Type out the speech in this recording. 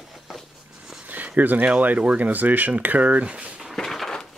Here's an Allied Organization card.